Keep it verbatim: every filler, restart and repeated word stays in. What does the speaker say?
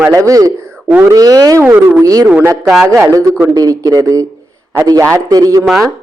அளவு ஒரே ஒரு உயிர் உனக்காக அழுது கொண்டிருக்கிறது. அது யார் தெரியுமா?